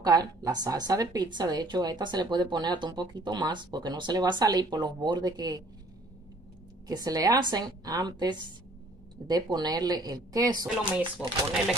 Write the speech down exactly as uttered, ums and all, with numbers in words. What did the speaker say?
La salsa de pizza, de hecho a esta se le puede poner hasta un poquito más porque no se le va a salir por los bordes que, que se le hacen antes de ponerle el queso. Lo mismo, ponerle.